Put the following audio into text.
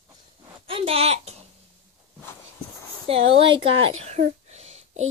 I'm back. So I got her a